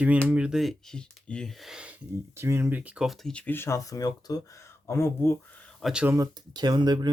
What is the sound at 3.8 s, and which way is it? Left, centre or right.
Speech, left.